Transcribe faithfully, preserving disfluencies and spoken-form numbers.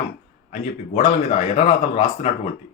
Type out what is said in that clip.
అని చెప్పి గోడల మీద ఎర్రరాతలు రాస్తున్నటువంటి.